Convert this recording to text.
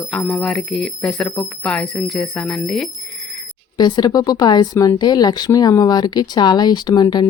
అమ్మవారికి పెసరపప్పు పాయసం చేశానండి. పెసరపప్పు పాయసం అంటే లక్ష్మీ అమ్మవారికి చాలా ఇష్టం అంటండి.